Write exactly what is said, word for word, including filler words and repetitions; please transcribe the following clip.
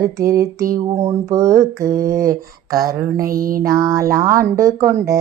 திருத்தி ஊன்புக்கு கருணையினால் ஆண்டு கொண்ட.